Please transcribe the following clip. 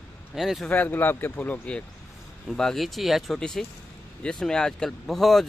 यानी सफ़ेद गुलाब के फूलों की एक बागीची है छोटी सी, जिसमें आजकल बहुत।